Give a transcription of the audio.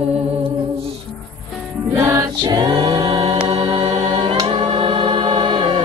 Dla Ciebie.